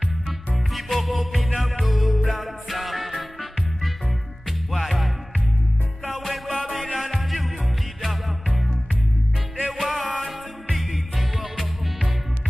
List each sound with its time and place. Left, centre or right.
0.7 s music: centre
4.5 s music: centre
6.1 s music: centre
9.7 s music: centre